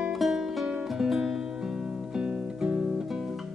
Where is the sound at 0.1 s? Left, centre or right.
Centre.